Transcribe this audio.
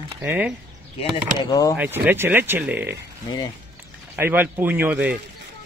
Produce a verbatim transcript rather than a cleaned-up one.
¿Eh? ¿Quién les pegó? Échele, échele, échele. Mire. Ahí va el puño de...